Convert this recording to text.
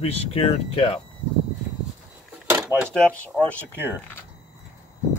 Be secured cap. My steps are secure.